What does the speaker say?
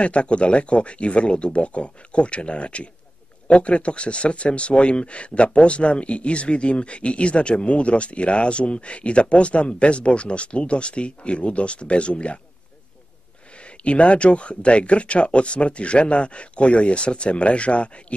Je tako daleko i vrlo duboko, ko će naći? Okretoh se srcem svojim da poznam i izvidim i iznađem mudrost i razum i da poznam bezbožnost ludosti i ludost bezumlja. I nađoh da je grča od smrti žena kojoj je srce mreža i